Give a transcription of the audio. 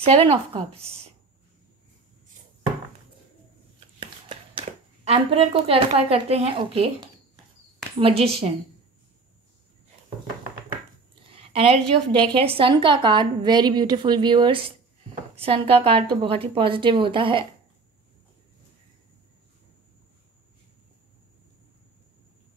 Seven of Cups. Emperor को clarify करते हैं। Okay, Magician. Energy of deck है सन का card, very beautiful viewers. Sun का कार्ड तो बहुत ही पॉजिटिव होता है।